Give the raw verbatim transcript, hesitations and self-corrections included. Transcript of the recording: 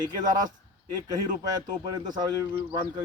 ठेकेदारास एकही रुपया तोपर्यंत सार्वजनिक बांधकाम.